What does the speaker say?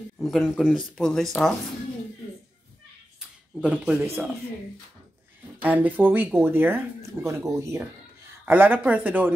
I'm gonna just pull this off. I'm gonna pull this off. And before we go there, I'm gonna go here. A lot of persons don't